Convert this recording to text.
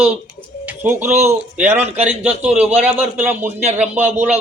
છોકરો હેરાન કરીને જતો રહ્યો, બરાબર? પેલા મુન્ને રમવા બોલાવ.